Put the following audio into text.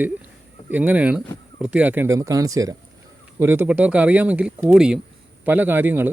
എങ്ങനെയാണ് വൃത്തിയാക്കേണ്ടതെന്ന് കാണിച്ചു തരാം. ഒരുവിധപ്പെട്ടവർക്ക് അറിയാമെങ്കിൽ കൂടിയും പല കാര്യങ്ങൾ.